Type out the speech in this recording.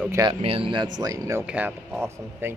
No cap, man. That's like no cap. Awesome. Thank